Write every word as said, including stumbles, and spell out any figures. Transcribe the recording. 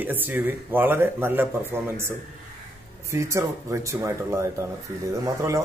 S U V വളരെ നല്ല പെർഫോമൻസും ഫീച്ചർ റിച്ചുമായിട്ടുള്ളതായിട്ടാണ് ഫീൽ ചെയ്തത്. മാത്രമല്ല.